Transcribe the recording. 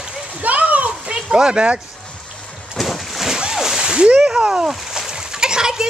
Go, big boy. Go ahead, Max. Yeehaw! I